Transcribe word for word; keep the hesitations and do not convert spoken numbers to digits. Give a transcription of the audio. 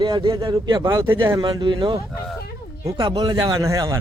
બે અઢી હજાર રૂપિયા ભાવ થઈ જાય માંડવીનો. ભૂકા બોલે જવાના હે અમારે.